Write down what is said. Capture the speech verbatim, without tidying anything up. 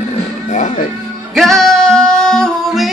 All right. Go.